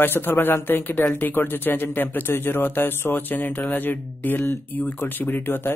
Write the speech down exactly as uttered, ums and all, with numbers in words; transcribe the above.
Isothermal जानते हैं कि del T equal to change in temperature zero होता है, so change internal energy del U equal C V D T होता है।